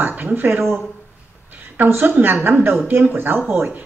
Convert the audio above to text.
Thánh Phêrô. Trong suốt ngàn năm đầu tiên của giáo hội,